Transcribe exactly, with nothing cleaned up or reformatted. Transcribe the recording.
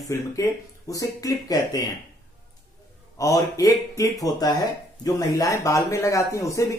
Film के, उसे clip कहते हैं। और एक क्लिप होता है जो महिलाएं बाल में लगाती हैं, उसे भी।